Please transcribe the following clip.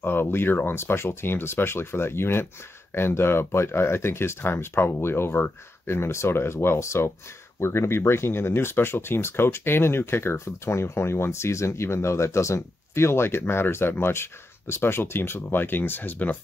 leader on special teams, especially for that unit. And but I think his time is probably over in Minnesota as well. So we're going to be breaking in a new special teams coach and a new kicker for the 2021 season, even though that doesn't feel like it matters that much. The special teams for the Vikings has been a